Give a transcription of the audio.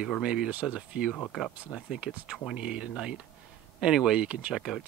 Or maybe just has a few hookups, and I think it's 28 a night. Anyway, you can check out